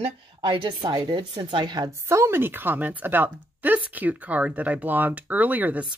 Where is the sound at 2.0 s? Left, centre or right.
Right.